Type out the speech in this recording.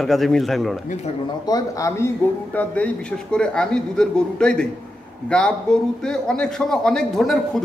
কাজে মিল থাকলো না, মিল থাকলো না। অতএব আমি গরুটা দেই, বিশেষ করে আমি দুধের গরুটাই দেই। গাব গরুতে অনেক সময় অনেক ধরনের খুদ।